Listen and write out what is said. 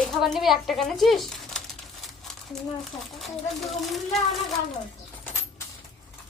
এই খাবার নিবি, 1 টাকা নিয়েছিস? না স্যার, এটা অনেক ভালো হতো।